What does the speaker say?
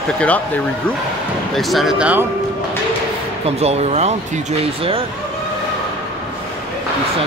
Pick it up, they regroup, they send it down. Comes all the way around, TJ's there. He sends